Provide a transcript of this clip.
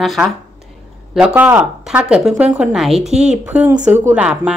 นะคะ แล้วก็ถ้าเกิดเพื่อนๆคนไหนที่เพิ่งซื้อกุหลาบมา